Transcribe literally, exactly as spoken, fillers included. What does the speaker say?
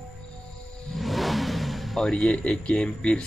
और ये एक गेम फिर।